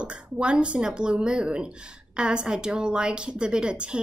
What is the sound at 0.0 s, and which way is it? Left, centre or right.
Speech, right.